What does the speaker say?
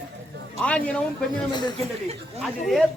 ஆண் இனமும் பெண் இனமும் என்று இருக்கின்றது. அதிலே.